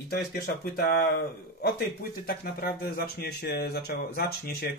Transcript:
I to jest pierwsza płyta. Od tej płyty tak naprawdę zacznie się.